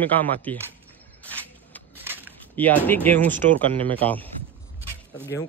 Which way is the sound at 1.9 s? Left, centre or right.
Centre.